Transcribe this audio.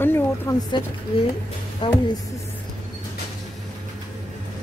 1,37 € les... Ah oui, les 6.